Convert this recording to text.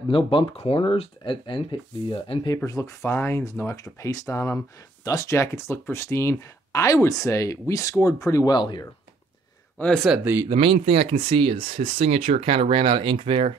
No bumped corners. The endpapers look fine. There's no extra paste on them. Dust jackets look pristine. I would say we scored pretty well here. Like I said, the main thing I can see is his signature kind of ran out of ink there.